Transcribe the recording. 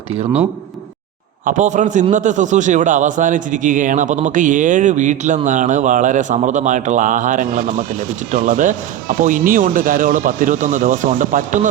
തീർന്നു. അപ്പോൾ ഫ്രണ്ട്സ്, ഇന്നത്തെ ശുശ്രൂഷ ഇവിടെ അവസാനിച്ചിരിക്കുകയാണ്. അപ്പോൾ നമുക്ക് 7 വീട്ടിൽ നിന്നാണ് വളരെ സമൃദ്ധമായിട്ടുള്ള ആഹാരങ്ങൾ നമുക്ക് ലഭിച്ചിട്ടുള്ളത്. അപ്പോൾ ഇനിയുമുണ്ട് കരോള്, 10-21 ദിവസമുണ്ട്. പറ്റുന്ന.